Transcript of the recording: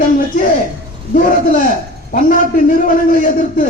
வச்சு தூரத்துல பன்னாட்டு நிறுவனங்களை எதிர்த்து.